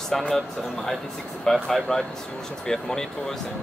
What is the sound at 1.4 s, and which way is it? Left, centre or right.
Speech, centre.